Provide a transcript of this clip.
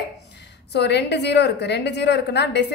So ரெண்டு zero இருக்குது. ரெண்டு ஜீரோ இருக்குன்னா.